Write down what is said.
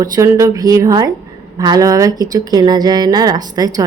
প্রচণ্ড ভিড় হয়, ভালোভাবে কিছু কেনা যায় না, রাস্তায়।